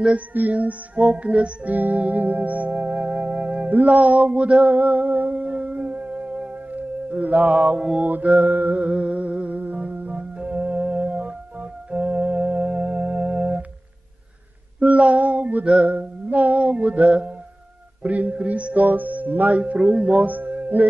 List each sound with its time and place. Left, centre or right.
0.3 s music: right
3.7 s a sound: right
6.7 s mantra: right
8.1 s music: right
10.4 s organ: right
14.8 s music: right
18.0 s a sound: right
19.6 s speech: right